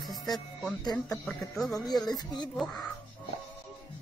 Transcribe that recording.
Estoy contenta porque todavía les vivo.